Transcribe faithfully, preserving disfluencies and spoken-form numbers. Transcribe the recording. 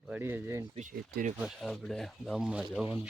વાડીએ જઈને પછી અત્યારે પાછા આપણે ગામમાં જવાનું.